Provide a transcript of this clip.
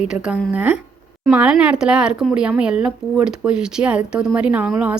இருக்காங்க. மழை நேரத்தில் அறுக்க முடியாமல் எல்லாம் பூ எடுத்து போயிடுச்சு. அதுக்கு தகுந்த மாதிரி நாங்களும்.